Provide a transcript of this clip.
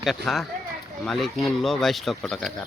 কাঠা, মালিক মূল্য 22 লক্ষ টাকা।